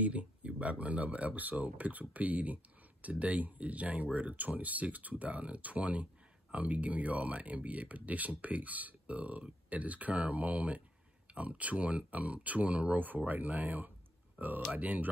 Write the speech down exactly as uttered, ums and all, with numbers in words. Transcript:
You're back with another episode of Picks with Petey. Today is January the twenty-sixth, two thousand twenty. I'm gonna be giving you all my N B A prediction picks. Uh, at this current moment, I'm two in, I'm two in a row for right now. Uh, I didn't drop.